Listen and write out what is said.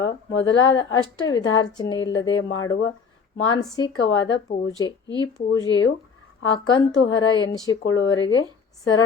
ಮೊದಲಾದ ಅಷ್ಟವಿಧಾರ್ಚನೆ ಇಲ್ಲದೆ ಮಾಡುವ ಮಾನಸಿಕವಾದ ಪೂಜೆ. ಈ ಪೂಜೆಯು ಆಕಂತುಹರ ಎನಿಸಿಕೊಳ್ಳುವವರಿಗೆ ಸರಳ.